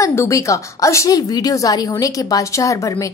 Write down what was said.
दुबे का अश्लील वीडियो जारी होने के बाद शहर भर में।